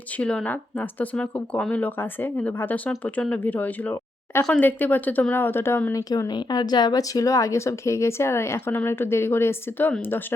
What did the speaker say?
ছিল না। নাস্তার সময় খুব কমই লোক আসে, কিন্তু ভাতের সময় প্রচণ্ড ভিড় হয়েছিল। এখন দেখতে পাচ্ছ তোমরা অতটা মানে কেউ নেই। আর যা বা ছিল আগে সব খেয়ে গেছে। আর এখন আমরা একটু দেরি করে এসেছি তো 10টা।